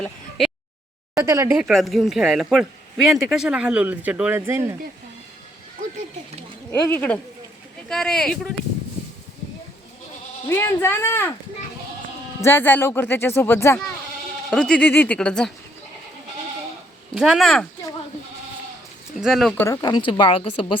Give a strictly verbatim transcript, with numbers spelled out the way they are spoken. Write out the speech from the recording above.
ए, त्याला ढेकळात घेऊन खेळायला पळ. विहान, ते कशाला हलवलं? तिच्या डोळ्यात जाईन ना. एक इकडं का रे, इकडून. विहान, जा ना, जा जा लवकर त्याच्यासोबत जा. ऋती दिदी तिकडं जा, जा ना, जा लवकर. हं. आमचं बाळ कसं बस.